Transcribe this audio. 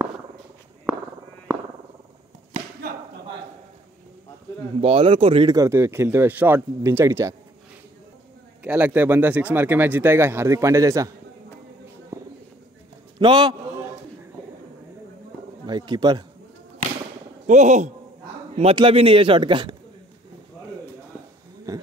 Bowler को read करते हुए खेलते हुए शॉट ढिंचाक ढिंचाक। क्या लगता है बंदा सिक्स मार के मैच जीताएगा हार्दिक पांड्या जैसा? नो भाई कीपर, ओहो मतलब ही नहीं है शॉट का।